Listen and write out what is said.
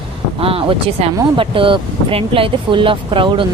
వచ్చేసాము. బట్ ఫ్రంట్లో అయితే full of crowd ఉంది.